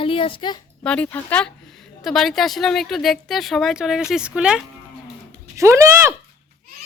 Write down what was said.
খালি আজকে বাড়ি ফাঁকা। তো বাড়িতে আসলাম একটু দেখতে, সবাই চলে গেছে স্কুলে। শুনো।